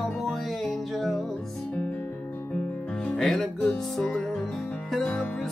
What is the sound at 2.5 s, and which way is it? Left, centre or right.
Music, centre.